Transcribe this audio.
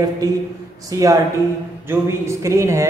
TFT, CRT जो भी screen है।